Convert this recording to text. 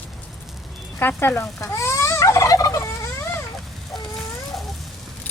কাঁচা লঙ্কা।